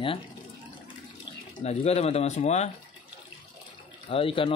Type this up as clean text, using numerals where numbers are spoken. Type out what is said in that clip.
Ya. Nah juga teman-teman semua, ikan